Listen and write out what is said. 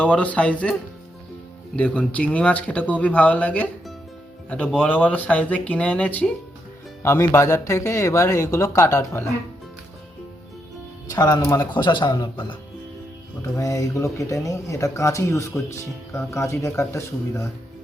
বড় সাইজে দেখুন, চিংড়ি মাছ খেতে খুবই ভালো লাগে। এত বড় বড় সাইজে কিনে এনেছি আমি বাজার থেকে। এবার এগুলো কাটার পালা, ছাড়ানো মানে খোসা ছাড়ানোর পালা। প্রথমে এইগুলো কেটে নিই। এটা কাঁচি ইউজ করছি, কারণ কাঁচিতে কাটতে সুবিধা হয়।